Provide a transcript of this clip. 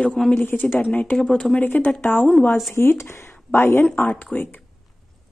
এরকম আমি লিখেছি, দ্যাট নাইটটাকে প্রথমে রেখে the town was hit by an earthquake.